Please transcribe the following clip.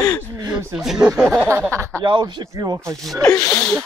Смеешься? Я вообще криво хожу.